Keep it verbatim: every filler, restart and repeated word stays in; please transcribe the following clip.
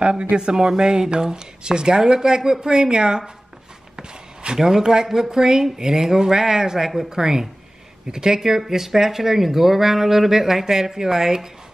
I could get some more made though. It's just gotta look like whipped cream, y'all. If it don't look like whipped cream, it ain't gonna rise like whipped cream. You can take your, your spatula and you go around a little bit like that if you like.